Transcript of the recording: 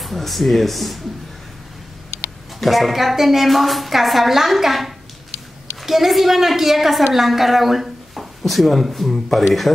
Así es. Y acá tenemos Casablanca. ¿Quiénes iban aquí a Casablanca, Raúl? Pues iban parejas.